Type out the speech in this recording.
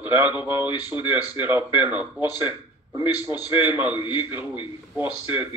Odreagovao i sudija je svirao penal. Posle mi smo sve imali, igru i posed.